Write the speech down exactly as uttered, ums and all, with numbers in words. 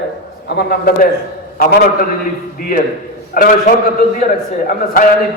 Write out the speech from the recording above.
আমার নামটা দেন, আমারও একটা রিলিফ দিয়েন। আরে ভাই, সরকার তো দিয়ে রাখছে, আমরা ছায়া।